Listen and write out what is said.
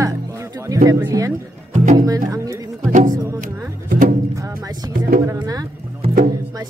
YouTube-ni family-an. Unigimin angni bimingko Anju Sangma minga. Ma·sigijagiparangna,